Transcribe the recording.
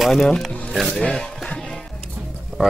Bye now. Hell yeah.